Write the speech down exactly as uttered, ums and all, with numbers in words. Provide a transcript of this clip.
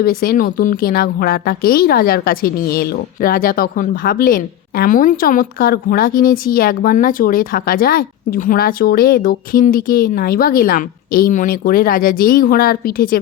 সে নতুন কেনা ঘোড়াটাকেই রাজার কাছে নিয়ে এলো। রাজা তখন ভাবলেন, এমন চমৎকার ঘোড়া কিনেছি, একবার না চড়ে থাকা যায়? ঘোড়া চড়ে দক্ষিণ দিকে নাইবা গেলাম। এই মনে করে রাজা যেই ঘোড়ার পিঠে চেপে।